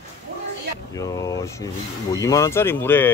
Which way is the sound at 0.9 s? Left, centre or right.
Centre.